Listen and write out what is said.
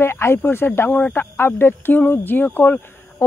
আহি পৰিছে ডাঙৰ এটা আপডেট, কিয়নো যিসকল।